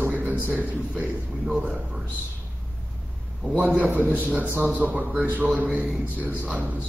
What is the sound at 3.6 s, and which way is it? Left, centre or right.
A man's voice, right.